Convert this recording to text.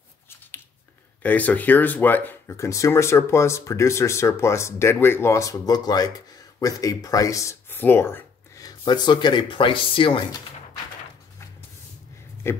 Okay, so here's what your consumer surplus, producer surplus, deadweight loss would look like with a price floor. Let's look at a price ceiling. A